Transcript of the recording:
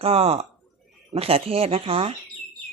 ก็ มะเขือเทศนะคะ